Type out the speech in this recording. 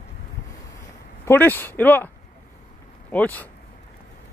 폴리시, 이리 와. 옳지.